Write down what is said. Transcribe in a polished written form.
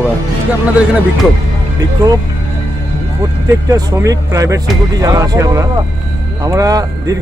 আজকে আপনাদের এখানে বিক্ষোভ? বিক্ষোভ প্রত্যেকটা শ্রমিক, প্রাইভেট সিকিউরিটি যারা আছে, আমরা দীর্ঘ।